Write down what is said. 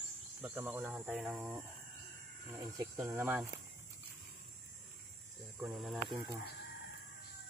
Baka maunahan tayo ng mga insekto na naman. Kaya kunin na natin to.